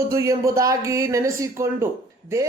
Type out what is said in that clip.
ಎಂಬುದಾಗಿ ನೆನೆಸಿಕೊಂಡು.